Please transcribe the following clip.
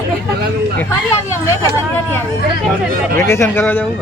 ફરી આવીએ, વેકેશન કરી આવીએ. વેકેશન કરવા જવું.